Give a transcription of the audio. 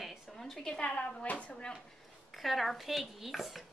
Okay, so once we get that out of the way so we don't cut our piggies.